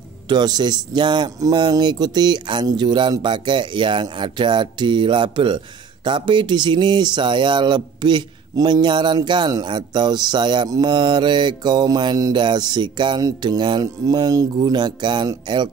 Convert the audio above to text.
Dosisnya mengikuti anjuran pakai yang ada di label. Tapi di sini saya lebih menyarankan atau saya merekomendasikan dengan menggunakan.